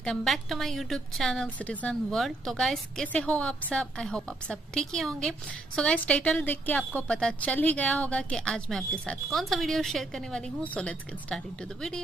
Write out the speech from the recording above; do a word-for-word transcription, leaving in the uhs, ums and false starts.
Welcome back to my YouTube channel Citizen World. तो guys कैसे हो आप सब? I hope आप सब ठीक ही होंगे। So guys title देख के आपको पता चल ही गया होगा कि आज मैं आपके साथ कौन सा वीडियो शेयर करने वाली हूँ। So let's get started to the video.